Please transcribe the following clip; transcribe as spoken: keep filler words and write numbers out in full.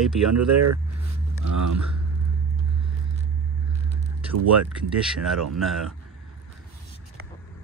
Be under there. Um, to what condition, I don't know.